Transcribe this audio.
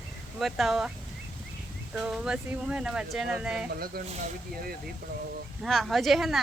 બતાવવા. તો બસ એવું હે ને અમારી ચેનલને લગ્નના વિડીયો આવે પણ. હા, હજે હે ને.